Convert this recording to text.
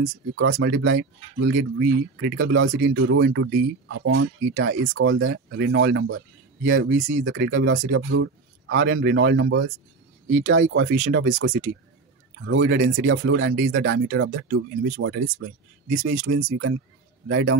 You cross multiply, you will get V critical velocity into rho into D upon eta is called the Reynolds number. Here VC is the critical velocity of fluid, R and Reynolds numbers, eta is coefficient of viscosity, rho is the density of fluid, and D is the diameter of the tube in which water is flowing. This way, students, you can write down.